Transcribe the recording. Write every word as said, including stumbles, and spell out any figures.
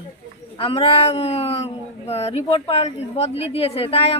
আমরা রিপোর্ট বদলি দিয়েছে, তাই।